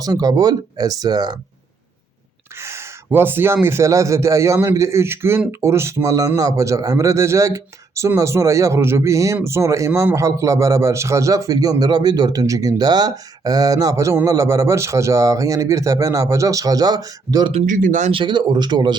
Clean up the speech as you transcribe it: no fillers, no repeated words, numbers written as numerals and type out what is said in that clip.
Kabul etsin. Ve siyami selâseti eyyamin, bir de 3 gün oruç tutmalarını ne yapacak? Emredecek. Sonra yahrucu bihim, sonra imam halkla beraber çıkacak. Fil yevmi rabi, dördüncü günde ne yapacak? Onlarla beraber çıkacak. Yani bir tepeye ne yapacak? Çıkacak. Dördüncü günde aynı şekilde oruçlu olacak.